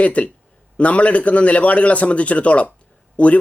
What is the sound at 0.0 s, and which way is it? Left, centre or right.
Speech, left.